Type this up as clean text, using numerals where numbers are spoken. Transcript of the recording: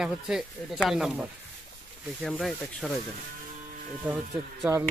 এটা হচ্ছে 4 নাম্বার। দেখি আমরা এটা সরাই দেন। এটা হচ্ছে 4।